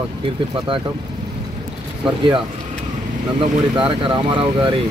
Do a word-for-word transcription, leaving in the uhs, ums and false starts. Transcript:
కీర్తి పతాకం స్వర్గీయ నందమూరి తారక రామారావు గారి.